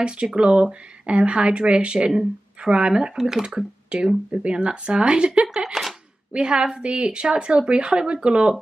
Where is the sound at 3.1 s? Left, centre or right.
Centre.